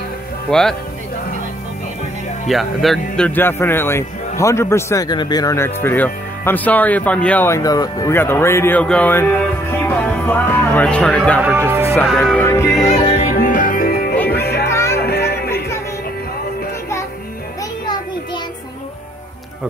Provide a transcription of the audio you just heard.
What? Yeah, they're definitely 100% going to be in our next video. I'm sorry if I'm yelling though. We got the radio going. I'm going to turn it down for just a second. Take a video of me dancing.